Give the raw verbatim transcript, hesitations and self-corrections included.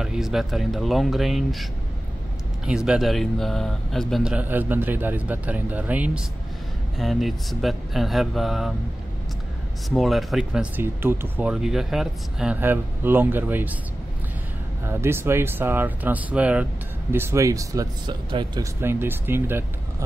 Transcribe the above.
Is better in the long range, is better in the S-band, S-band radar is better in the range, and it's bet and have a smaller frequency, two to four gigahertz, and have longer waves. Uh, these waves are transferred, these waves, let's try to explain this thing, that